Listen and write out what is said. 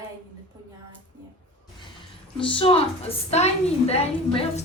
Непонятні. Ну що, останній день ми в